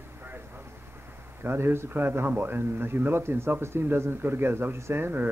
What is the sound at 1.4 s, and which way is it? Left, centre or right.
Speech, right.